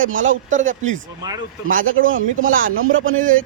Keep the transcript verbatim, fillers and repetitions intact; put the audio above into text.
मला उत्तर द्या प्लीज. माझ्याकडे उत्तर. माझ्याकडून मी तुम्हाला नम्रपणे.